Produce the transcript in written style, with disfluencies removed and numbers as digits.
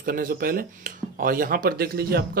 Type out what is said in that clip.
करने से पहले। और यहाँ पर देख लीजिए आपका।